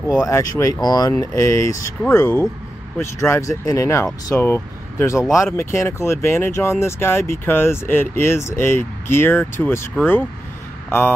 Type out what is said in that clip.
Will actuate on a screw, which drives it in and out. So there's a lot of mechanical advantage on this guy because it is a gear to a screw.